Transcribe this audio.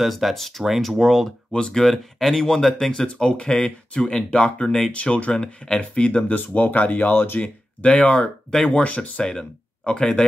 Says that Strangeworld was good. Anyone that thinks it's okay to indoctrinate children and feed them this woke ideology, they worship Satan. Okay, they